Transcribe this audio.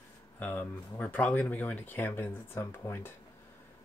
We're probably going to be going to Camden's at some point.